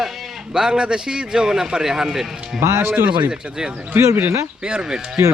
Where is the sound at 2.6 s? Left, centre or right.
Right.